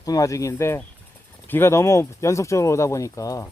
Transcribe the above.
와중인데 비가 너무 연속적으로 오다 보니까.